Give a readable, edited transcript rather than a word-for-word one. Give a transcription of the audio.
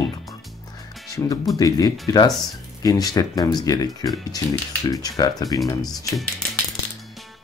Bulduk. Şimdi bu deliği biraz genişletmemiz gerekiyor içindeki suyu çıkartabilmemiz için.